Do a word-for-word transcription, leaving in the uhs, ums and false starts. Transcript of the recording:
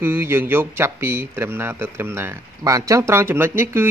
គឺយើងយកចាប់ពីត្រឹមណាទៅត្រឹមណាបាទអញ្ចឹងត្រង់ចំណុចនេះគឺ។